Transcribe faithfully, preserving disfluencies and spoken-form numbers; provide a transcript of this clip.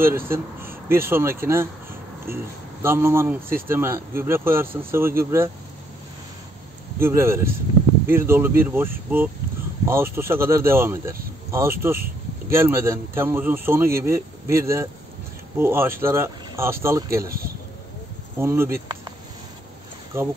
Verirsin. Bir sonrakine damlamanın sisteme gübre koyarsın, sıvı gübre, gübre verirsin. Bir dolu bir boş, bu Ağustos'a kadar devam eder. Ağustos gelmeden Temmuz'un sonu gibi bir de bu ağaçlara hastalık gelir. Unlu bit, kabuk.